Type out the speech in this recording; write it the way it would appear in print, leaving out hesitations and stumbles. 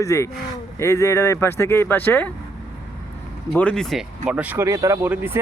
এই যে এটা এই পাশ থেকে এই পাশে ভরে দিছে, বটস করিয়ে তারা ভরে দিছে।